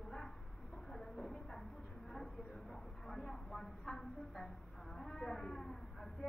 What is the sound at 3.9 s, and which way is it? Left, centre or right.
A woman's voice, centre.